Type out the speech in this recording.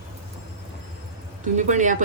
तुम्ही पण या.